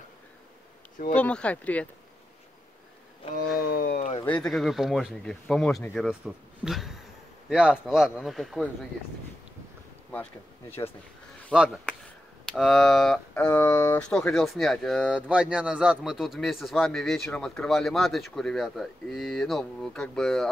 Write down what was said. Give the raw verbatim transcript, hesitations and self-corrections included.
Сегодня. Помахай привет. Ой, видите, какой помощники. Помощники растут. Ясно, ладно, ну какой уже есть. Машкин, нечестный. Ладно. Что хотел снять. Два дня назад мы тут вместе с вами вечером открывали маточку, ребята. И, ну, как бы.